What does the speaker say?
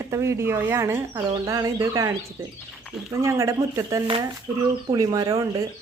അടുത്ത വീഡിയോയാണ്, അതുകൊണ്ടാണ് ഇത് കാണിച്ചത്. ഇതിപ്പോൾ ഞങ്ങളുടെ മുറ്റത്ത് തന്നെ ഒരു പുളിമരമുണ്ട്.